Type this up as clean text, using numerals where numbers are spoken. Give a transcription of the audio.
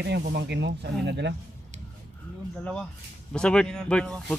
Ito yung pamangkin mo, saan dinadala? Yung dalawa. Basta Bert, Bert, huwag.